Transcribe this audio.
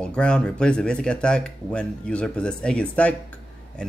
Ground, replace the basic attack when user possesses Aegis stack and